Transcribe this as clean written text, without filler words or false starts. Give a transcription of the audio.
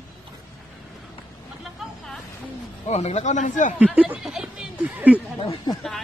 Maglakaw ka? Oh, naglakaw naman siya. I mean,